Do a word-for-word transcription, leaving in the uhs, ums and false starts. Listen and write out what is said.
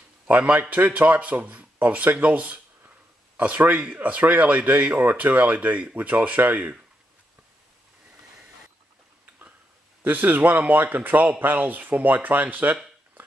I make two types of, of signals, a three, a three L E D or a two L E D, which I'll show you. This is one of my control panels for my train set.